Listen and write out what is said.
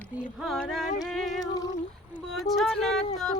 নদী ভরা ঢেউ বোঝো না তো।